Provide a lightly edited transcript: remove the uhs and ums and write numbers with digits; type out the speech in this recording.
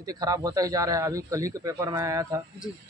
स्थिति खराब होता ही जा रहा है। अभी कल ही के पेपर में आया था। जी।